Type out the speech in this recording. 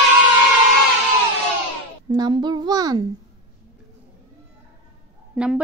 Number 1. Number